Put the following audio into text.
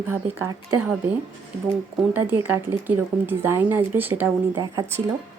কীভাবে কাটতে হবে এবং কোনটা দিয়ে কাটলে কীরকম ডিজাইন আসবে সেটা উনি দেখাচ্ছিল।